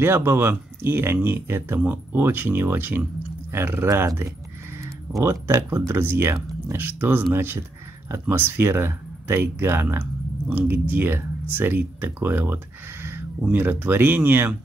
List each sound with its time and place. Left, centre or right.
0.0 s speech: right